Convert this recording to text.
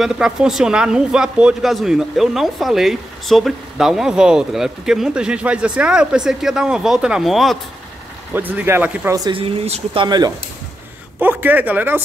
Para funcionar no vapor de gasolina. Eu não falei sobre dar uma volta, galera, porque muita gente vai dizer assim: ah, eu pensei que ia dar uma volta na moto. Vou desligar ela aqui para vocês me escutar melhor. Por quê, galera? É o